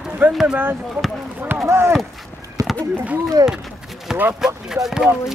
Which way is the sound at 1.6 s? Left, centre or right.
Right.